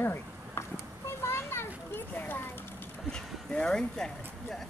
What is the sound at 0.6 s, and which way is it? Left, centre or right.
Children playing, left.